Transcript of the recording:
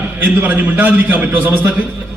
എന്ന് പറഞ്ഞ് മിണ്ടാതിരിക്കാൻ പറ്റുമോ സമസ്തക്ക്?